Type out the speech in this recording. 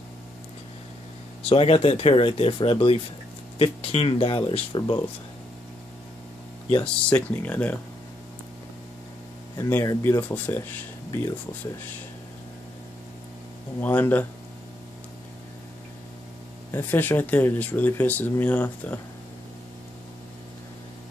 So I got that pair right there for, I believe, $15 for both. Yes, sickening, I know. And they are beautiful fish. Beautiful fish. Wanda. That fish right there just really pisses me off, though.